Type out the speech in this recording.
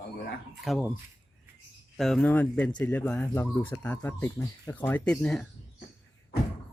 ลองดูนะ ครับผม เติมน้ำมันเบนซินเรียบร้อยนะลองดูสตาร์ทว่าติดไหมก็ขอให้ติดนะฮะ